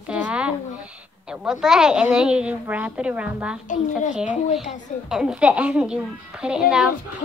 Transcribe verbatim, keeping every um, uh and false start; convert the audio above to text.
that. And what the heck? And then you just wrap it around that piece of hair. It, that's it. And then you put it in the